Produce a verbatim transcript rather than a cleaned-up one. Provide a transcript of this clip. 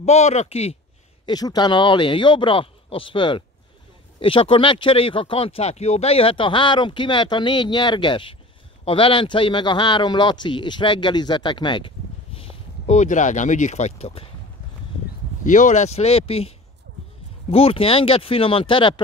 Balra ki, és utána alén jobbra, az föl. És akkor megcseréljük a kancák, jó? Bejöhet a három, kimehet a négy nyerges. A velencei meg a három Laci, és reggelizzetek meg. Úgy, drágám, ügyik vagytok. Jó lesz, lépi. Gurtni, engedd finoman terepre.